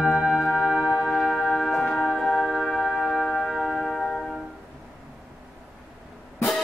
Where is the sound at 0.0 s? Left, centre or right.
Centre.